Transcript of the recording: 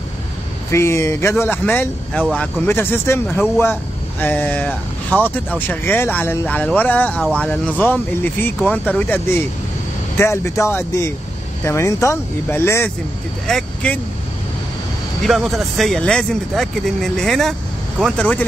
في جدول احمال أو على ال computer system هو حاطط أو شغال على الورقة أو على النظام اللي فيه counterweight قد إيه، التقل بتاعه قد إيه، 80 طن. يبقى لازم تتأكد، دي بقى النقطة الأساسية، لازم تتأكد ان اللي هنا counterweight.